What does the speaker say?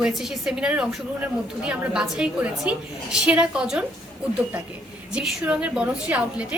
হয়েছে। সেই সেমিনারের অংশগ্রহণের মধ্য দিয়ে আমরা বাছাই করেছি সেরা কজন উদ্যোক্তাকে। বিশ্বরঙের বনশ্রী আউটলেটে।